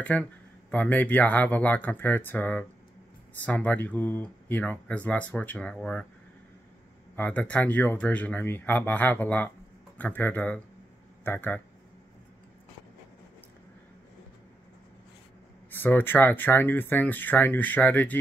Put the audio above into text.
But maybe I have a lot compared to somebody who, you know, is less fortunate, or the 10-year-old version of me. I have a lot compared to that guy. So try new things, try new strategies.